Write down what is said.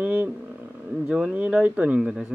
ジョニー・ライトニングです。